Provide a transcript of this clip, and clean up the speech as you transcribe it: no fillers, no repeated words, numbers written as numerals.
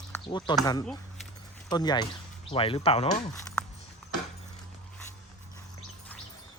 โอ้ต้นนั้น ต้นใหญ่ไหวหรือเปล่าเนาะ